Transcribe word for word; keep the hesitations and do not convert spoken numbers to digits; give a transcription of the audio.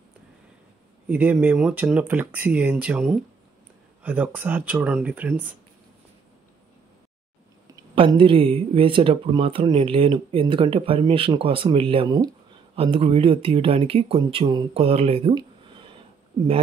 ఇదే మేము చిన్న ఫ్లెక్సీ వేయించాము, అది ఒకసారి చూడండి ఫ్రెండ్స్. పందిరి వేసేటప్పుడు మాత్రం నేను లేను, ఎందుకంటే పర్మిషన్ కోసం వెళ్ళాము, అందుకు వీడియో తీయడానికి కొంచెం కుదరలేదు.